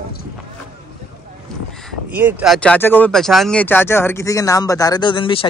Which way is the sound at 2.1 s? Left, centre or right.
Centre.